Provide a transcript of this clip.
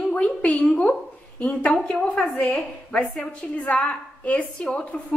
Pingo em pingo. Então, o que eu vou fazer vai ser utilizar esse outro